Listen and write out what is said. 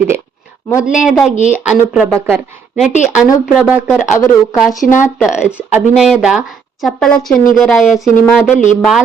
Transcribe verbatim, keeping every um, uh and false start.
ಇದೆ. ಮೊದಲನೆಯದಾಗಿ ಅನುಪ್ರಭಾಕರ್. ನಟಿ ಅನುಪ್ರಭಾಕರ್ ಅವರು ಕಾಶಿನಾಥ್ ಅಭಿನಯದ ಚಪ್ಪಲ ಚೆನ್ನಿಗರಾಯ ಸಿನಿಮಾದಲ್ಲಿ ಬಾಲ.